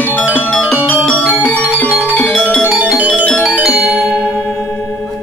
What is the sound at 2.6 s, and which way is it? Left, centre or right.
Music, centre.